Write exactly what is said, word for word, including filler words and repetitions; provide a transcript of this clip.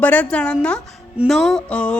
बऱ्याच जणांना न.